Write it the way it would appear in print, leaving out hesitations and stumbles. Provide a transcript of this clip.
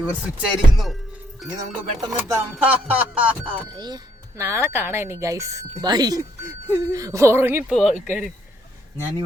ഇവർ സ്വിച്ച് ആയിരിക്കുന്നു. ഇനി നമുക്ക് പെട്ടെന്ന് എത്താം. നാളെ കാണാം ഇനി ഗൈസ്. ബൈ. ഉറങ്ങിപ്പോ ആൾക്കാര്. ഞാൻ.